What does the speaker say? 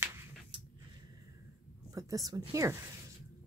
Put this one here.